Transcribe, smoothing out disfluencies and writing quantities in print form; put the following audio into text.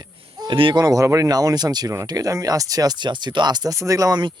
এদিকে কোনো ঘরবাড়ির নামও নিশান ছিল না, ঠিক আছে। আমি আসছি আসছি আসছি, তো আস্তে আস্তে দেখলাম আমি।